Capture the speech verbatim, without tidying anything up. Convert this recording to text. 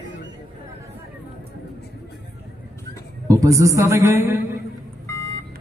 ಉಪಸ್ಥಾನಕ್ಕೆ.